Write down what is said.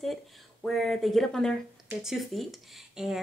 Where they get up on their 2 feet and